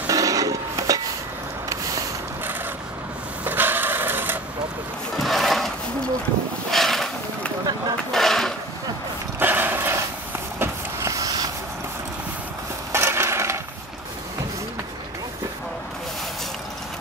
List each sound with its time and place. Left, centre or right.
0.1 s wood: right
1.7 s vehicle: right
3.4 s wood: right
5.1 s sewing machine: centre
6.7 s a sound: centre
8.1 s a sound: centre
9.4 s dog: right
10.6 s vehicle: right
12.9 s mechanisms: right